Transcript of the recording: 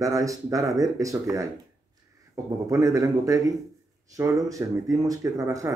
Dar a ver eso que hay. O como propone Belén Gupegui, solo si admitimos que trabajar